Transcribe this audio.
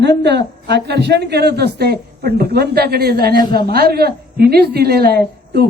आनंद आकर्षण करत असते, पण भगवंताकडे जाण्याचा मार्ग हिनेच दिलेला आहे. तो.